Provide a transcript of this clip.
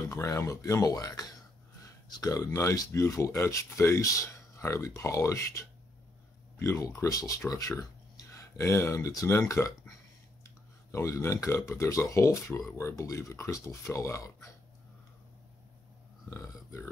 Gram of Imilac. It's got a nice, beautiful etched face, highly polished, beautiful crystal structure, and it's an end cut. Not only an end cut, but there's a hole through it where I believe the crystal fell out. There